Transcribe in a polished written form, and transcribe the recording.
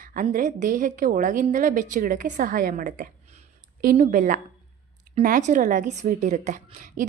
ಅಂದರೆ ದೇಹಕ್ಕೆ ಒಳಗಿಂದಲೇ ಬೆಚ್ಚಗಿಡೋಕ್ಕೆ ಸಹಾಯ ಮಾಡುತ್ತೆ. ಇನ್ನು ಬೆಲ್ಲ ನ್ಯಾಚುರಲ್ ಆಗಿ ಸ್ವೀಟ್ ಇರುತ್ತೆ. ಇದು.